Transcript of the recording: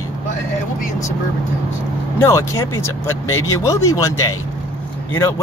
But it won't be in suburban towns. No, it can't be. But maybe it will be one day. You know.